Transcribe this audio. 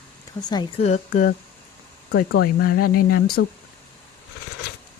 เขาใส่เกลือก่อยๆ มาแล้วในน้ำซุป